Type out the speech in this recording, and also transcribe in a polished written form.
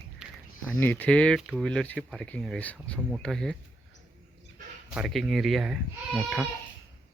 आणि इथे to व्हीलरची parking आहे. असं मोठं हे पार्किंग एरिया आहे मोठा.